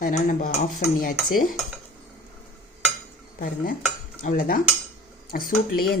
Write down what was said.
அதனால் நம்ம ஆஃப் பண்ணியாச்சு. பாருங்கள், அவ்வளோதான். சூட்லேயே.